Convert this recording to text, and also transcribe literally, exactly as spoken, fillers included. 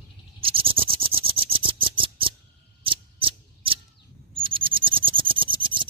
(no speech)